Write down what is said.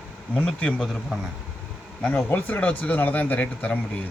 380 ரூபாங்க. நாங்கள் ஹோல்சேல் கடை வச்சுருக்கிறதுனால தான் இந்த ரேட்டு தர முடியுது.